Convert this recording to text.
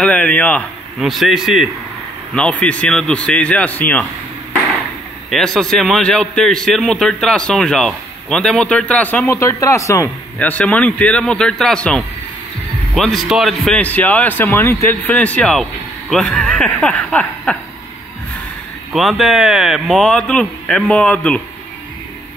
Galerinha, ó, não sei se na oficina do 6 é assim, ó. Essa semana já é o terceiro motor de tração já, ó. Quando é motor de tração, é motor de tração. É a semana inteira motor de tração. Quando estoura diferencial, é a semana inteira diferencial. Quando é módulo, é módulo.